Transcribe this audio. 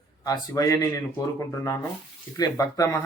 ఆ శివయ్యని నేను కోరుకుంటున్నాను. ఇట్లే భక్త.